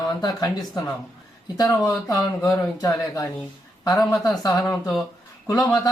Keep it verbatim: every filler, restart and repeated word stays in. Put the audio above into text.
అంతా ఖండిస్తున్నాము. ఇతర మతాలను గౌరవించాలే కానీ పరమత సహనంతో కుల మత.